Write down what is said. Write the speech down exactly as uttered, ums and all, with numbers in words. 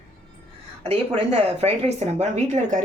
அதே போல் இந்த ஃப்ரைட் ரைஸை நம்ம வீட்டில் இருக்க.